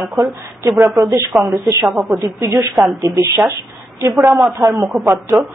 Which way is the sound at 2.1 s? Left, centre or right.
Right.